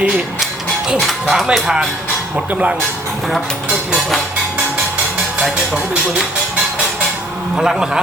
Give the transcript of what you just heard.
ที่ ขาไม่ผ่านหมดกำลังนะครับก็เกียร์สอง ใส่เกียร์สองดึงตัวนี้ พลังมหา